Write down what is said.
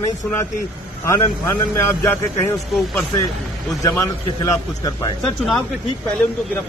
नहीं सुना कि आनन फानन में आप जाके कहीं उसको ऊपर से उस जमानत के खिलाफ कुछ कर पाए। सर, चुनाव के ठीक पहले उनको गिरफ्तार।